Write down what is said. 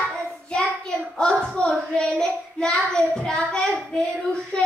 Z dziadkiem otworzymy, na wyprawę wyruszymy.